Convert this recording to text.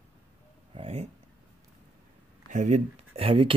Right? Have you?